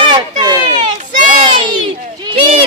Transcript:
7, 6, 5.